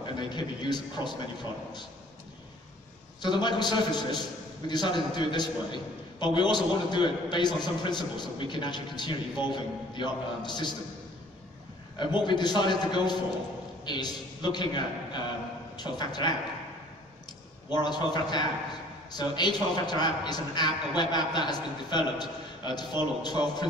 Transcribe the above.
And they can be used across many products. So the microservices, we decided to do it this way, but we also want to do it based on some principles so we can actually continue evolving the system. And what we decided to go for is looking at 12-factor app. What are 12-factor apps? So a 12-factor app is an app, a web app that has been developed to follow 12 principles.